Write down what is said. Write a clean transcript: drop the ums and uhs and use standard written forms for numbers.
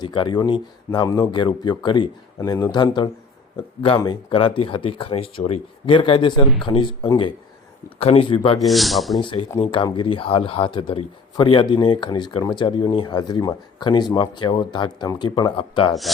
અધિકારીઓની નામનો ગેરઉપયોગ કરી અને નુંધાતડ ગામે કરાતી હતી ખનીજ ચોરી. ગેરકાયદેસર ખનીજ અંગે ખનીજ વિભાગે માપણી સહિતની કામગીરી હાલ હાથ ધરી. ફરિયાદીને ખનીજ કર્મચારીઓની હાજરીમાં ખનીજ માફિયાઓ ધાક ધમકી પણ આપતા હતા.